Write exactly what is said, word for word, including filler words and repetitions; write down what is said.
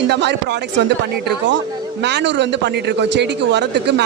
இந்த மாதிரி ப்ராடக்ட்ஸ் வந்து பண்ணிகிட்ருக்கோம். மேனூர் வந்து பண்ணிகிட்ருக்கோம், செடிக்கு உரத்துக்கு.